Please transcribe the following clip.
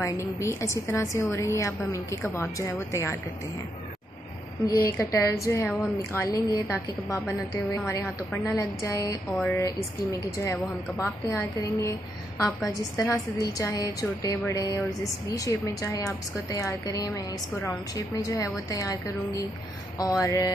Binding भी अच्छी तरह से हो रही है। अब हम इनके कबाब जो है वो तैयार करते हैं। ये कटर जो है वो हम निकाल लेंगे ताकि कबाब बनाते हुए हमारे हाथों पर ना लग जाए। और इस कीमे के जो है वो हम कबाब तैयार करेंगे। आपका जिस तरह से दिल चाहे, छोटे बड़े और जिस भी शेप में चाहे आप इसको तैयार करें। मैं इसको राउंड शेप में जो है वो तैयार करूँगी और।